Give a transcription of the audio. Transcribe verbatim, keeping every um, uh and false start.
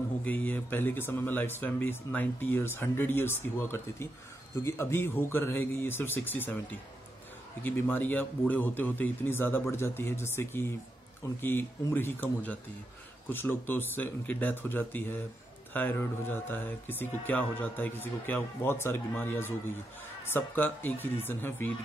हो गई है। पहले के समय में लाइफ स्पैन भी ninety years hundred years की हुआ करती थी, जो कि अभी होकर रह गई है सिर्फ सिक्सटी सेवेंटी, क्योंकि बीमारियां बूढ़े होते होते इतनी ज़्यादा बढ़ जाती है जिससे कि उनकी उम्र ही कम हो जाती है। कुछ लोग तो उससे उनकी डेथ हो जाती है, थायराइड हो जाता है, किसी को क्या हो जाता है, किसी को क्या, बहुत सारी बीमारियां हो गई है। सबका एक ही रीज़न है, वीड।